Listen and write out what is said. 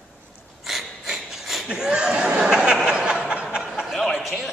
No, I can't.